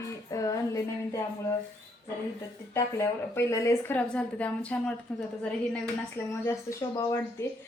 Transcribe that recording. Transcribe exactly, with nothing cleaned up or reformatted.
आणले नवीन, त्यामुळं जरा इथं ते टाकल्यावर पहिलं लेस खराब झालं होतं, त्यामुळे छान वाटत नव्हतं. आता जरा हे नवीन असल्यामुळे जास्त शोभा वाढते.